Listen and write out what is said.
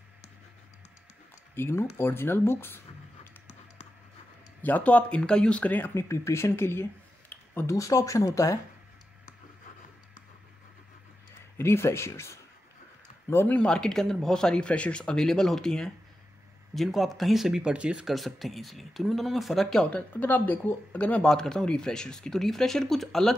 IGNOU original books, या तो आप इनका यूज़ करें अपनी प्रिपरेशन के लिए, और दूसरा ऑप्शन होता है refreshers. Normally market के अंदर बहुत सारी रिफ्रेशर्स अवेलेबल होती हैं जिनको आप कहीं से भी परचेज़ कर सकते हैं ईजिली। तो उन दोनों में फ़र्क क्या होता है, अगर आप देखो, अगर मैं बात करता हूँ रिफ्रेशर्स की, तो रिफ्रेशर कुछ अलग।